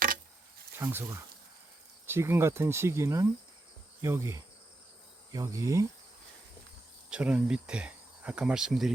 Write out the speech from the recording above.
장소가. 지금 같은 시기는 여기, 저런 밑에 아까 말씀드린.